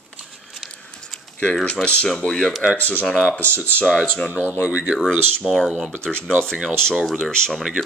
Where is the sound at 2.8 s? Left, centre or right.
Left.